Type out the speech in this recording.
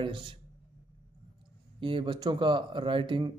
ये बच्चों का राइटिंग।